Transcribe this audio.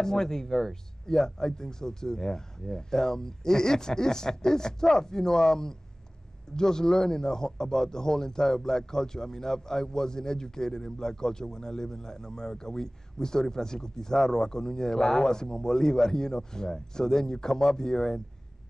More diverse. Yeah, I think so too. Yeah. It's tough, you know. Just learning about the whole entire black culture. I mean, I wasn't educated in black culture when I lived in Latin America. We studied Francisco Pizarro, Vasco Núñez de Balboa, Simón Bolívar, you know. Right. So then you come up here and